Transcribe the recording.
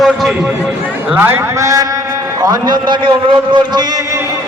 করছি, লাইটম্যান অঞ্জন দাকে অনুরোধ করছি।